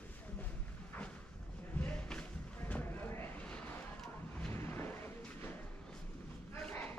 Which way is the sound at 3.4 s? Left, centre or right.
Centre.